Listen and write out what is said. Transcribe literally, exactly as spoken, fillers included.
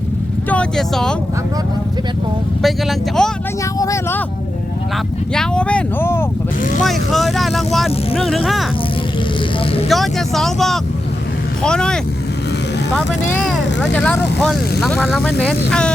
โจเจ็ดสอง ขับรถสิบเอ็ดโมง เป็นกำลังใจโอ้แล้วยาง open เหรอ หลับ ยาง open โอ้ไม่เคยได้รางวัลหนึ่งถึงห้าโจเจ็ดสองบอก ขอหน่อย ต่อไปนี้เราจะรักทุกคนรางวัลเราไม่เน้น เอ